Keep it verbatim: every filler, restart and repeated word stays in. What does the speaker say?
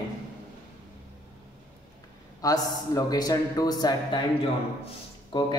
Us location to set time zone को।